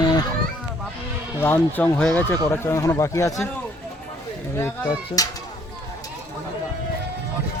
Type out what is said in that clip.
রামচং হয়ে গেছে, করাচং এখনো বাকি আছে, এই দেখতে পাচ্ছ।